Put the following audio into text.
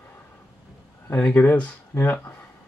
I think it is, yeah.